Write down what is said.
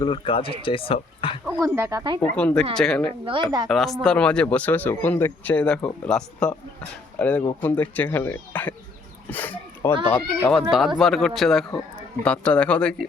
এগুলোর কাজ হচ্ছে এইসব। উকুন দেখা, তাই তো? উকুন দেখছে এখানে। ওই দেখো, রাস্তার মাঝে বসে বসে উকুন দেখছে। এই দেখো রাস্তা, আরে দেখো উকুন দেখছে এখানে। আবার দাঁত বার করছে, দেখো দাঁতটা দেখাও দেখি।